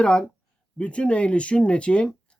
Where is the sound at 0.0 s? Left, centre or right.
Left.